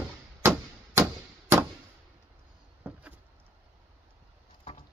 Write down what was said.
(no speech)